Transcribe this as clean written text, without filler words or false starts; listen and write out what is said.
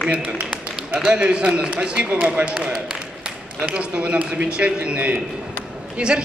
Наталья Александровна, спасибо вам большое за то, что вы нам замечательные. Из.